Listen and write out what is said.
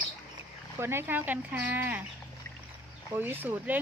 คนให้เข้ากันค่ะ ปุ๋ยสูตรเร่ง